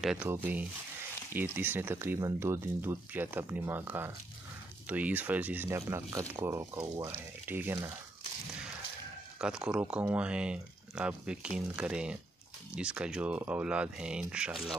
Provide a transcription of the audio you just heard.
Death हो गई। ये इसने तकरीबन 2 दिन दूध पिया था अपनी माँ का, तो इस वजह से इसने अपना कद को रोका हुआ है, ठीक है ना, कद को रोका हुआ है। आप यकीन करें इसका जो औलाद है इंशाअल्लाह।